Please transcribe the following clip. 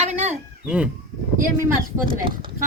వినోద్, ఏమి మర్చిపోతువే?